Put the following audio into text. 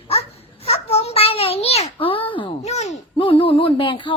ครับผมไปไหนเนี่ย อ้าว นู่น นู่นนู่นนู่นแมงเข้า